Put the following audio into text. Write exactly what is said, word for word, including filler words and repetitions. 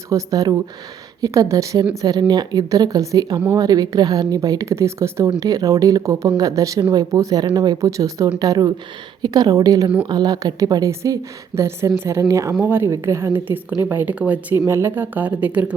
తీసుకొస్తారు. ఇక దర్శన్, శరణ్య ఇద్దరు కలిసి అమ్మవారి విగ్రహాన్ని బయటకు తీసుకొస్తూ ఉంటే రౌడీలు కోపంగా దర్శన్ వైపు, శరణ్య వైపు చూస్తూ ఉంటారు. ఇక రౌడీలను అలా కట్టిపడేసి దర్శన్, శరణ్య అమ్మవారి విగ్రహాన్ని తీసుకుని బయటకు వచ్చి మెల్లగా కారు దగ్గరకు.